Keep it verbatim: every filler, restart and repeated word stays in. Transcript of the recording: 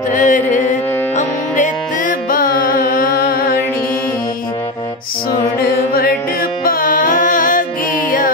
امرت بانی سن وڈ بھاگیا۔